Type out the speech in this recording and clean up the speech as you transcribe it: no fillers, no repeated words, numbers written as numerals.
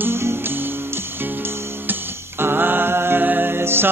I saw.